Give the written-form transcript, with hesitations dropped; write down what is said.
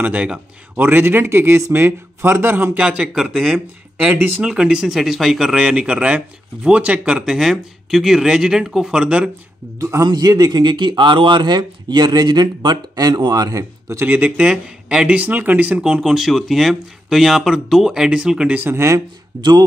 जाएगा। और रेजिडेंट के केस में फर्दर हम क्या चेक करते हैं, additional condition satisfy कर रहा है या नहीं कर रहा है वो चेक करते हैं, क्योंकि रेजिडेंट को फर्दर हम ये देखेंगे कि ROR है या resident but NOR है। तो चलिए देखते हैं एडिशनल कंडीशन कौन कौन सी होती हैं। तो यहां पर दो एडिशनल कंडीशन है जो